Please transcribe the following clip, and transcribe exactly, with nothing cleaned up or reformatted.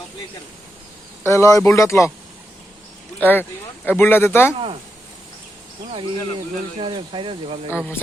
এ ল, এই বুলডাত ল, এ বুলডা দে তো।